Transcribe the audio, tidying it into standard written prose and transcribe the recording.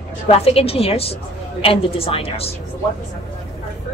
Graphic engineers and the designers.